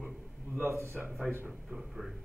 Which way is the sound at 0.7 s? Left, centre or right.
Right.